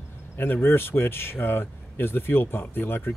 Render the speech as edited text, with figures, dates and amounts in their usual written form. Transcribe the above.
And the rear switch is the fuel pump, the electric